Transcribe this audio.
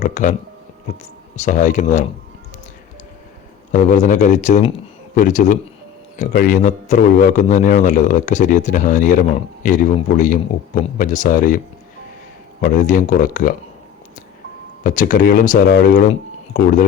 കുറക്കാൻ സഹായിക്കുന്നതാണ്. അതുപോലെ തന്നെ കരിച്ചതും പൊരിച്ചതും കഴിയുന്നത്ര ഒഴിവാക്കുന്നത് തന്നെയാണ് നല്ലത്. അതൊക്കെ ശരീരത്തിന് ഹാനികരമാണ്. എരിവും പുളിയും ഉപ്പും പഞ്ചസാരയും വളരെയധികം കുറക്കുക. പച്ചക്കറികളും സലാഡുകളും കൂടുതൽ.